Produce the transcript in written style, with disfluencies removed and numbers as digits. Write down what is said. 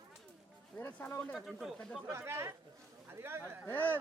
వేరే స్థలం ఉండే ఇంకోటి పెద్ద. ఏ.